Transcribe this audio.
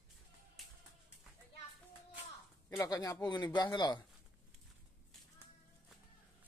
Iki lho kok nyapu ngene Mbah lho.